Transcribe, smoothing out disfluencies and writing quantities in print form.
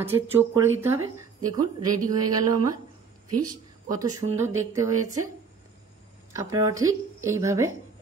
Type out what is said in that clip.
মাছের চোখ করে দিতে হবে। দেখুন রেডি হয়ে গেল আমার ফিশ, কত সুন্দর দেখতে হয়েছে। আপনারাও ঠিক এইভাবে।